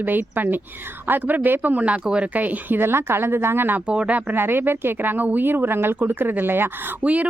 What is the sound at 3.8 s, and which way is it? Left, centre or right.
Speech, right.